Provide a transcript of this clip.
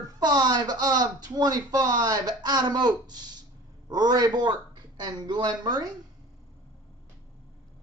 5 of 25, Adam Oates, Ray Bourque, and Glenn Murray.